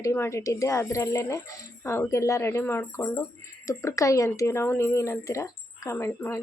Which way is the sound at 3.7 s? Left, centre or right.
Left.